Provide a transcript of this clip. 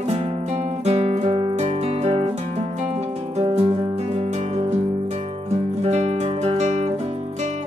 (no speech)